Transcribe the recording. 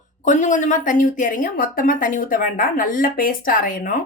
கொஞ்சம் கொஞ்சமாக தண்ணி ஊற்றி அரைங்க, மொத்தமாக தண்ணி ஊற்ற வேண்டாம். நல்லா பேஸ்ட்டாக அரையணும்.